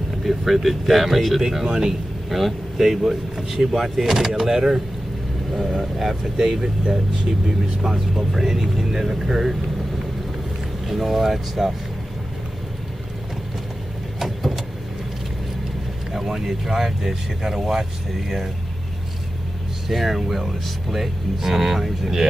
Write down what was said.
I'd be afraid they'd damage it. They pay big money. Really? They would. She wanted to be a letter, affidavit that she'd be responsible for anything that occurred and all that stuff. And when you drive this, you got to watch the steering wheel is split, and sometimes it